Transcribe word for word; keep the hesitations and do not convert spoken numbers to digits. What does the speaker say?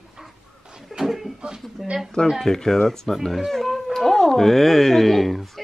Don't kick her, that's not nice. Oh. Hey.